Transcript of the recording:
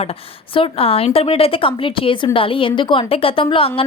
So intermediate అయితే complete చేసి ఉండాలి. ఎందుకు అంటే గతంలో.